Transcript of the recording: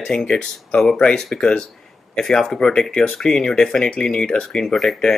Think it's overpriced because if you have to protect your screen, you definitely need a screen protector.